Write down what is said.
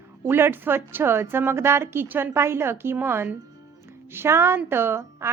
उलट स्वच्छ, चमकदार किचन पाहिलं की मन शांत.